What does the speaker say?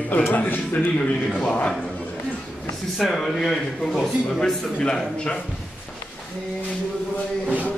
Allora, quando il cittadino viene qua, il sistema praticamente è composto da questa bilancia.